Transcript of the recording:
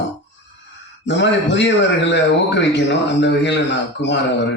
இந்த மாதிரி புதியவர்களை ஊக்குவிக்கணும். அந்த வகையில் நான் குமார் அவர்கள்.